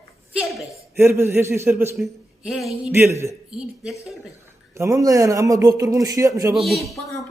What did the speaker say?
Serbest. Her şey serbest mi? He, Diyalize. İyilikler serbest. Tamam da yani ama doktor bunu şey yapmış ama bu. Niye bana?